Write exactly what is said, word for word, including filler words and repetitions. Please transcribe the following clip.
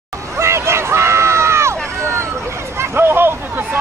Bring it home! No holding, Cassandra.